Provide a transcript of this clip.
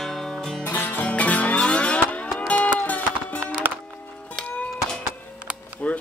Where's